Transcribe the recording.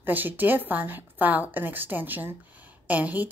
But she did file an extension, and he